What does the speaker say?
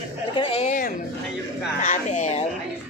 Halika na, M. Ayop ka. Ate M.